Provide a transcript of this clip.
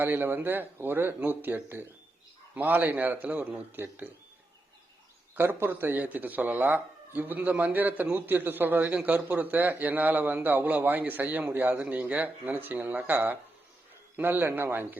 காலையில் வந்து ஒரு 108, மாலை நேரத்தில் ஒரு 108 கற்பூரத்தை ஏற்றிட்டு சொல்லலாம். இந்த மந்திரத்தை 108 சொல்கிற வரைக்கும் கற்பூரத்தை என்னால் வந்து அவ்வளோ வாங்கி செய்ய முடியாதுன்னு நீங்கள் நினச்சிங்கன்னாக்கா நல்லெண்ணெய் வாங்கிக்கோங்க.